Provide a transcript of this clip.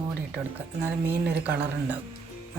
കൂടി ഇട്ട് കൊടുക്കുക, എന്നാലും മീനിനൊരു കളറുണ്ടാവും.